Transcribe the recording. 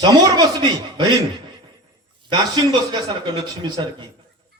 समोर बसली बहीण, दासीन बसल्यासारखं, लक्ष्मीसारखी.